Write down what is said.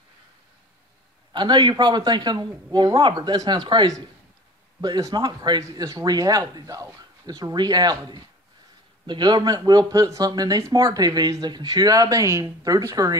I know you're probably thinking, well, Robert, that sounds crazy. But it's not crazy. It's reality, dog. It's reality. The government will put something in these smart TVs that can shoot out a beam through the screen.